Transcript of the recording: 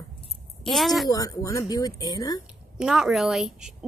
You still wanna be with Anna? Not really.